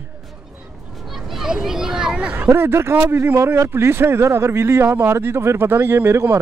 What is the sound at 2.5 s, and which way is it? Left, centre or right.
Speech, right.